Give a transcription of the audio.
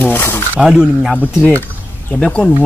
Ade onim nyabotrɛ yɛbɛkɔ no hɔ.